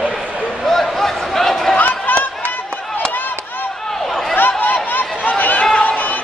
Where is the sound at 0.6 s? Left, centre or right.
Centre.